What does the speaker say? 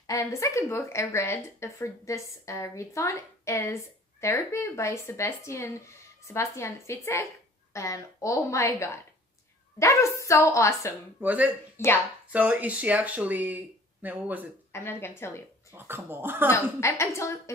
And the second book I read for this readathon is Therapy by Sebastian Fitzek, and oh my god, that was so awesome. Was it? Yeah. So is she actually... No, what was it? I'm not gonna tell you. Oh, come on. No, I'm telling.